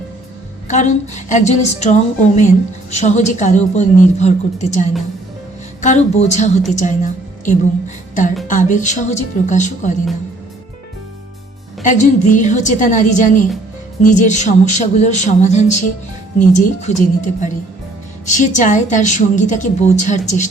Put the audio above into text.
কারণ একজন strong women সহজে কারো উপর নির্ভর করতে চায় না, কারো বোঝা হতে চায় না এবং তার আবেগ সহজে প্রকাশও করে না। একজন দৃঢ়চেতা নারী জানে নিজের সমস্যাগুলোর সমাধান সে নিজেই খুঁজে নিতে পারে। সে চায় তার সঙ্গী তাকে বোঝার চেষ্টা।